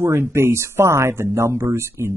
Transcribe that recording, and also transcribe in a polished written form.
Were in base 5, the numbers in